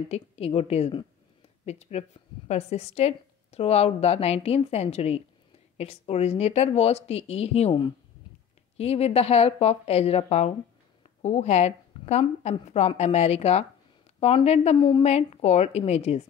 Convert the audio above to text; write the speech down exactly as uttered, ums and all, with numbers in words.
Egotism, which persisted throughout the nineteenth century. Its originator was T E Hulme. He, with the help of Ezra Pound, who had come from America, founded the movement called Imagism.